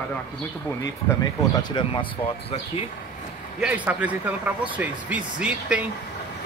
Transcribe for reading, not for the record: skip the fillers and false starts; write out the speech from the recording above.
Aqui muito bonito também, que eu vou estar tirando umas fotos aqui. E é isso, apresentando para vocês. Visitem.